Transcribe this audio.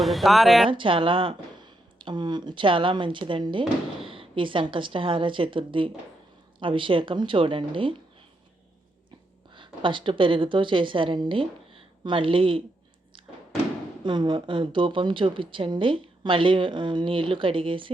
చాలా చాలా మంచిదండి. ఈ సంకష్టహార చతుర్థి అభిషేకం చూడండి. ఫస్ట్ పెరుగుతో చేశారండి. మళ్ళీ ధూపం చూపించండి. మళ్ళీ నీళ్లు కడిగేసి.